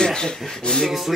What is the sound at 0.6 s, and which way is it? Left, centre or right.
Speech, left.